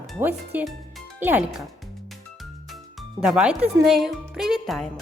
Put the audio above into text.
В гості лялька. Давайте з нею привітаємо.